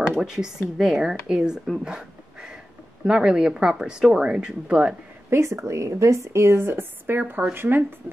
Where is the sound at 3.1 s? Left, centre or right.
Centre.